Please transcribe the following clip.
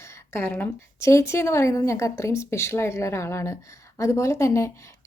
കാരണം ചേച്ചി എന്ന് പറയുന്നത് ഞങ്ങൾക്ക് അത്രയും സ്പെഷ്യലായിട്ടുള്ള ഒരാളാണ്. അതുപോലെ തന്നെ.